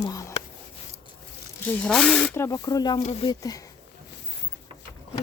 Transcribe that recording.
Мало. Вже й гранулу треба кролям робити.